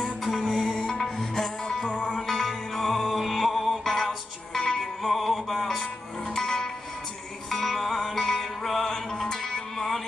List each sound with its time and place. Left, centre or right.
0.0 s music: centre
0.8 s music: centre
1.9 s music: left
2.2 s music: centre
3.1 s music: centre
4.6 s music: left
5.0 s music: centre
6.3 s music: left
7.5 s music: centre